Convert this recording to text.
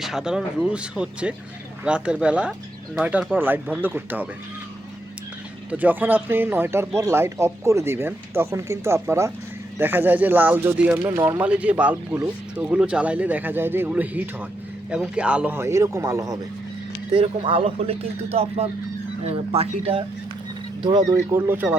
সাধারণ রুলস হচ্ছে রাতের বেলা 9টার পর লাইট বন্ধ করতে হবে। তো যখন আপনি 9টার পর লাইট অফ করে দিবেন, তখন কিন্তু আপনারা দেখা যায় যে লাল যদি আমরা নর্মালি যে বাল্বগুলো, তো ওগুলো চালাইলে দেখা যায় যে এগুলো হিট হয় এবং কি আলো হয়, এরকম আলো হবে। তো এরকম আলো হলে কিন্তু তো আপনার পাখিটা দৌড়াদৌড়ি করলেও চলা।